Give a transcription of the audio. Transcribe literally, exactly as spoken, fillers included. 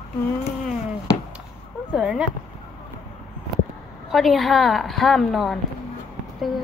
อืม สวยนะเนี่ย ข้อที่ห้าห้ามนอน